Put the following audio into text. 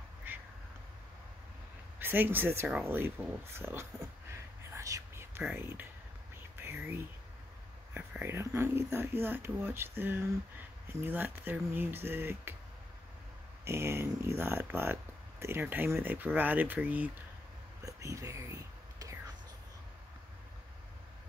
For sure. Satan says they're all evil, so and I should be afraid. Be very afraid. I know you thought you liked to watch them and you liked their music and you liked like the entertainment they provided for you, but be very careful.